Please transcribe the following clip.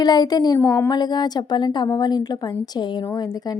ఇలా అయితే నేను మామూలుగా చెప్పాలంటే అమ్మ వాళ్ళ ఇంట్లో పని చేయను. ఎందుకంటే.